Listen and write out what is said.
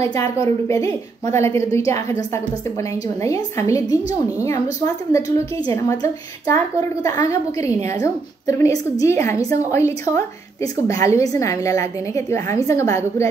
4 करोड रुपियाँ दे, म तँलाई तेरो दुईवटा आँखा जस्ताको तस्तै बनाइदिन्छु भन्दा यस हामीले दिन्छौँ नि, हाम्रो स्वास्थ्यभन्दा ठुलो केही छैन। मतलब 4 करोडको त आँखा बोकेर हिँडेका छौँ, तर पनि यसको जे हामीसँग अहिले छ त्यसको भ्यालुएसन हामीलाई लाग्दैन क्या। त्यो हामीसँग भएको कुरा।